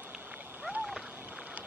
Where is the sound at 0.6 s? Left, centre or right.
Right.